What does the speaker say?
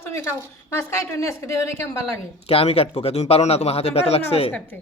তুমি খাও, মাছ কাইটো নিয়ে আজকে দেহ কেমন লাগে। কে আমি কাটবো? কে তুমি পারো না? তোমার হাতে ব্যথা লাগছে? মাছ কাটতে।